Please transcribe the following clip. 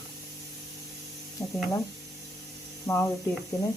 பார்த்தீங்களா மாவு எப்படி இருக்குன்னு.